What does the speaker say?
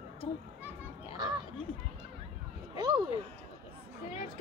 Don't look at it. Ooh.